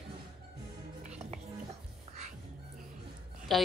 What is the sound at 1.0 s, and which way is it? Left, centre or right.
Music, right.